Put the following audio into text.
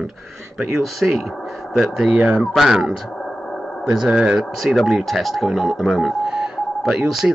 But you'll see that the band, there's a CW test going on at the moment, but you'll see